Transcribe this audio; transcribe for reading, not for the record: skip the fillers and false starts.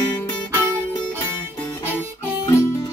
(no speech)